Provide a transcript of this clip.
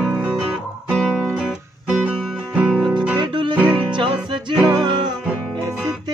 ہتھ تے ڈل گئی چا سجنا، ایسی۔